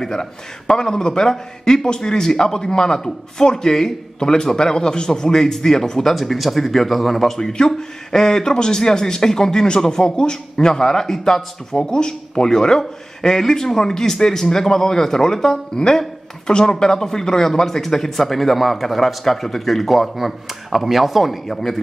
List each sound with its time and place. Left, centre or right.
0.0 s a man's voice: centre
6.1 s a man's voice: centre
21.5 s a man's voice: centre